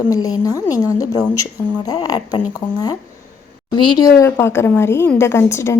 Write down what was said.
இல்லைன்னா நீங்கள் வந்து ப்ரௌன் சுகரோட ஆட் பண்ணிக்கோங்க. வீடியோவில் பார்க்குற மாதிரி இந்த கன்சிஸ்டன்சி.